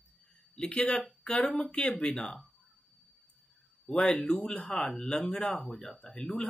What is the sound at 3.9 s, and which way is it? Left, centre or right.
Speech, left.